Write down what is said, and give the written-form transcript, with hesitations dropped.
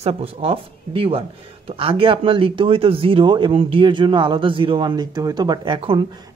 Suppose of D1। তো আগে আপনার লিখতে হইতো 0 এবং ডি এর জন্য আলাদা 0 1 লিখতে হইতো, বাট এখন